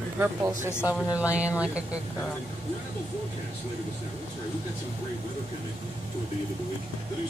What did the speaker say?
Purple's just over here laying like a good girl. Incredible forecast later this hour. That's right, we've got some great weather coming toward the end of the week. The new